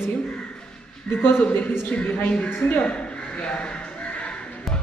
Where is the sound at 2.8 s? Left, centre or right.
Left.